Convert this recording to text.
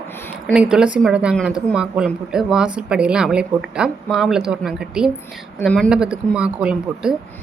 அன்றைக்கி துளசி மடத்தாங்கணத்துக்கும் மாக்கோலம் போட்டு வாசல் படியெல்லாம் அவளே போட்டுட்டா. மாவிளை தோரணம் கட்டி அந்த மண்டபத்துக்கும் மாக்கோலம் போட்டு.